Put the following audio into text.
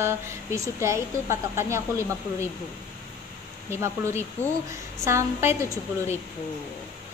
Wisuda itu patokannya aku 50.000. 50.000 sampai 70.000.